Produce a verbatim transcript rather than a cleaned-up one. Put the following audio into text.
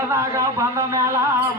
ಬಂದ ಮ್ಯಾಲ.